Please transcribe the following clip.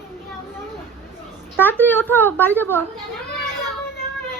তাড়াতাড়ি ওঠো, বাড়ি যাবো।